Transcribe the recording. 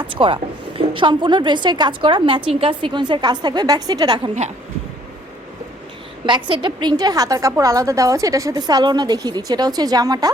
করা, সম্পূর্ণ ড্রেসটাই কাজ করা, ম্যাচিং কাজ, সিকোয়েন্সের কাজ থাকবে। ব্যাক সাইডটা দেখেন হ্যাঁ, ব্যাক সাইডটা প্রিন্টের, হাতার কাপড় আলাদা দেওয়া আছে। এটার সাথে সালোয়ারটা দেখিয়ে দিচ্ছি। এটা হচ্ছে জামাটা।